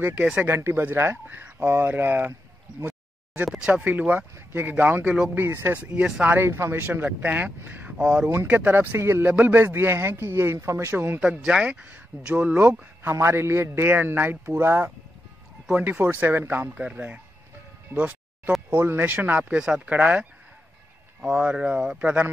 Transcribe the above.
कैसे घंटी बज रहा है। और मुझे तो अच्छा फील हुआ क्योंकि गांव के लोग भी इसे ये सारे इन्फॉर्मेशन रखते हैं और उनके तरफ से ये लेवल बेस दिए हैं कि ये इन्फॉर्मेशन उन तक जाए जो लोग हमारे लिए day and night पूरा 24/7 काम कर रहे हैं। दोस्तों, होल नेशन आपके साथ खड़ा है और प्रधान।